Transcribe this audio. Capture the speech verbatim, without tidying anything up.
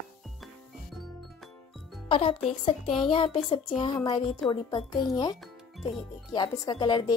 और आप देख सकते हैं यहाँ पे सब्जियाँ हमारी थोड़ी पक गई हैं। तो ये देखिए, आप इसका कलर देख।